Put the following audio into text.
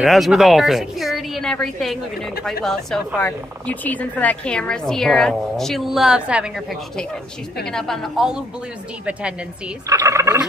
As with all things. Security and everything. We've been doing quite well so far. You cheesing for that camera, Sierra. She loves having her picture taken. She's picking up on all of Blue's diva tendencies.